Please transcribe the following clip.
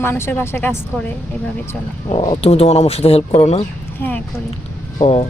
মানুষের বাসায় কাজ করে, এভাবে চলে। ও, তুমি তোমার আমার সাথে হেল্প করো না? হ্যাঁ, করি। ও।